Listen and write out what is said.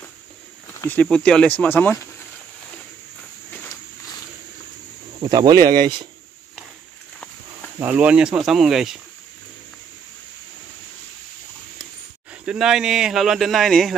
Diseliputi oleh semak samun. Oh, tak boleh lah guys. Laluannya semak samun guys. Denai ni, laluan denai ni.